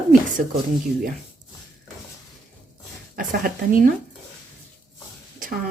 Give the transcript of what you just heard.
Mix करून घेऊया. असं हाताने ना छान.